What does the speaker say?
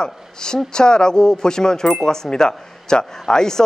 신차라고 보시면 좋을 것 같습니다. 자, i30.